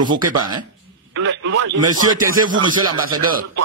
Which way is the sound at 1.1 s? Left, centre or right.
Right.